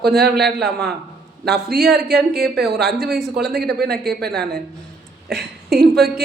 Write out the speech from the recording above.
கொஞ்ச நேரம் விளையாடலாமா? நான் ஃப்ரீயாக இருக்கியான்னு கேட்பேன். ஒரு 5 வயசு குழந்தைகிட்ட போய் நான் கேட்பேன். நான் இப்போ.